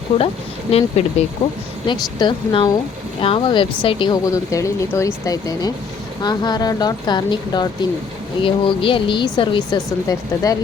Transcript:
ಕೂಡ ನೆನಪಿಡಬೇಕು. ನೆಕ್ಸ್ಟ್ ನಾವು ಯಾವ ವೆಬ್ಸೈಟಿಗೆ ಹೋಗೋದು ಅಂತೇಳಿ ಇಲ್ಲಿ ತೋರಿಸ್ತಾ ಇದ್ದೇನೆ. ahara.karnik.in ಗೆ ಹೋಗಿ ಅಲ್ಲಿ ಇ ಸರ್ವಿಸಸ್ ಅಂತ ಇರ್ತದೆ. ಅಲ್ಲಿ.